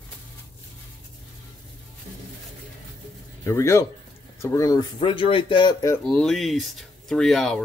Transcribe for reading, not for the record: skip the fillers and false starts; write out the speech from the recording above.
There we go. So we're going to refrigerate that at least 3 hours.